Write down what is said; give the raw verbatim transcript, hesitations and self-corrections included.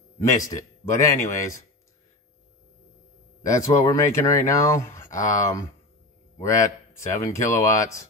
Missed it. But anyways, that's what we're making right now. Um, we're at seven kilowatts.